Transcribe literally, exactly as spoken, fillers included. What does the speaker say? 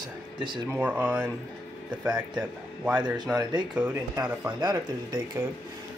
This is more on the fact that why there's not a date code and how to find out if there's a date code.